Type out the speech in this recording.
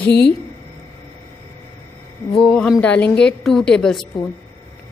घी, वो हम डालेंगे 2 टेबलस्पून।